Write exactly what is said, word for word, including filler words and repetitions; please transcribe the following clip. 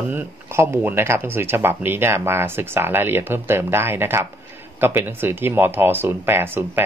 ข้อมูลนะครับหนังสือฉบับนี้เนี่ยมาศึกษารายละเอียดเพิ่มเติมได้นะครับ ก็เป็นหนังสือที่มทศูนย์แปดศูนย์แปด